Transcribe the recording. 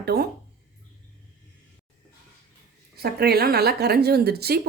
சர்க்கரையெல்லாம் நல்லா கரைஞ்சி வந்துருச்சு. இப்போ